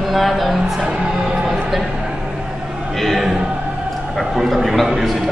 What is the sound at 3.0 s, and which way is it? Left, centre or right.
A man's voice, centre.